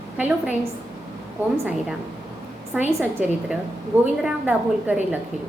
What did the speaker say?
Hello friends, Om Sairam. Sai Satcharitra, Govindrao દાભોલકરે લખેલું.